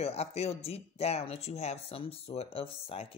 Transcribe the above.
I feel deep down that you have some sort of psychic.